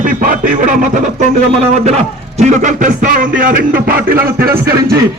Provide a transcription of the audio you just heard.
Party కూడా మతతత్వం మీద మన మధ్యన చీలికలు తెస్తా ఉంది. ఆ రెండు పార్టీలను తిరస్కరించి.